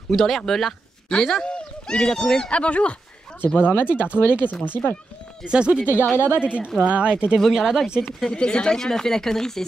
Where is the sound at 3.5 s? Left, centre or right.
Left.